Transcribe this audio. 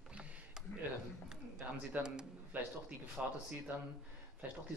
Haben Sie dann vielleicht auch die Gefahr, dass Sie dann vielleicht auch die